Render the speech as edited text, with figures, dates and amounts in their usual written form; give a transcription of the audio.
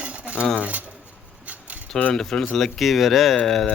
చూడండి friends, lucky వేరే.